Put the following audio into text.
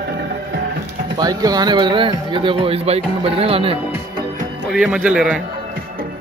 Bike के गाने बज रहे हैं, ये देखो इस बाइक में बज रहे हैं गाने और ये मजे ले रहे हैं।